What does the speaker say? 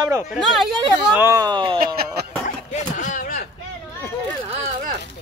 Abro. No, ahí ya llevó. Oh. Que la abra. Que la abra.